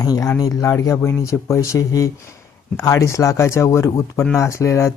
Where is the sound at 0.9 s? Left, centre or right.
Left.